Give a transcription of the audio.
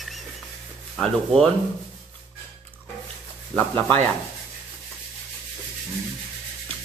Alukon, laplapayan.